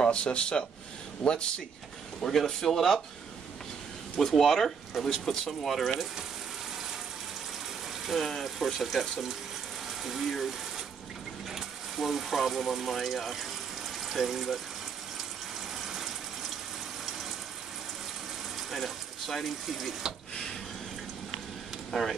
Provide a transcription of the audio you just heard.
Process. So let's see. We're going to fill it up with water, or at least put some water in it. Of course, I've got some weird flow problem on my thing, but I know, exciting TV. All right.